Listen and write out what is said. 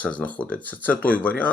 Знаходиться. Це той варіант.